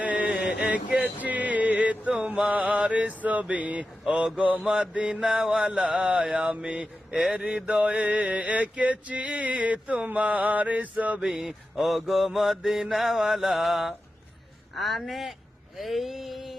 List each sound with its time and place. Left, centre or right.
0.0 s a sound: right
1.2 s music: right
2.2 s mantra: centre
2.5 s mantra: right
4.0 s speech: centre
4.4 s mantra: right
11.3 s mantra: centre
15.8 s a sound: centre